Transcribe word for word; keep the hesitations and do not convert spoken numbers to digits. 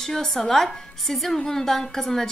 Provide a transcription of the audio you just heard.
Çalışıyorsalar sizin bundan kazanacağınız.